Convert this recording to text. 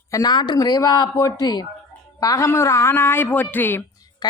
நாட்டு இறைவா போற்றி, பாகமூர் ஆனாய் போற்றி.